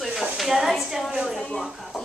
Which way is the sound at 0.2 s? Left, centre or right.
Centre.